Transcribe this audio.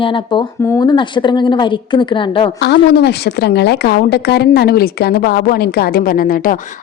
ഞാനപ്പോൾ 3 നക്ഷത്രങ്ങൾ ഇങ്ങനെ വരിക്ക് നിൽക്കണുണ്ടോ? ആ 3 നക്ഷത്രങ്ങളെ കാവുണ്ടക്കാരൻ എന്നാണ് വിളിക്കുക എന്ന് ബാബുവാണ് എനിക്ക് ആദ്യം പറഞ്ഞത് കേട്ടോ.